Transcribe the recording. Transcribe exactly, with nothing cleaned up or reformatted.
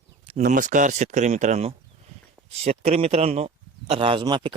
नमस्कार शेतकरी मित्रांनो. शेतकरी मित्रांनो, राजमा पिका.